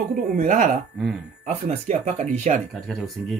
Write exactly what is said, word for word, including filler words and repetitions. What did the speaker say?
Kuta umelala Mm. afu unasikia paka dirishani. Katikati ya usingizi.